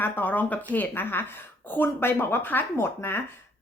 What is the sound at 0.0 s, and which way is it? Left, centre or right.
Speech, left.